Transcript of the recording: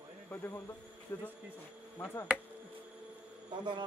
खै देखाउनु त के छ? माछा।